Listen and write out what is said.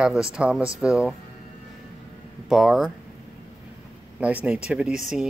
Have this Thomasville bar. Nice nativity scene.